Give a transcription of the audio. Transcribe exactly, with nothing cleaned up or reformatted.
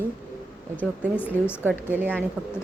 याचे फक्त मी sleeves cut केले आणि फक्त.